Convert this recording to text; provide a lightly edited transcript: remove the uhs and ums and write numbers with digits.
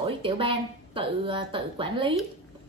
Mỗi tiểu bang tự quản lý.